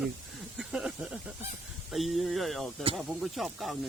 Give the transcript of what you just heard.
ตีไม่ค่อยออกแต่ว่าผมก็ชอบ91